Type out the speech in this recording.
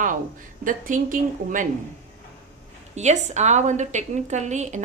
The thinking woman. S, ಆ ಒಂದು ಟೆಕ್ನಿಕಲ್ಲಿ.